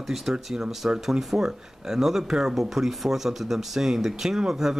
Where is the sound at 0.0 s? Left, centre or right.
Centre.